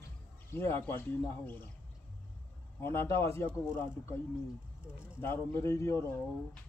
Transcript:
Niĩ yakwa ndinahũra. Ona ndawa cia kũgũra nduka-inĩ ndarũmĩrĩire oro ũũ.